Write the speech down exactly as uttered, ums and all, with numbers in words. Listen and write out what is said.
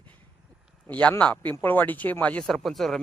यांना पिंपळवाडीचे माजी सरपंच रमेश.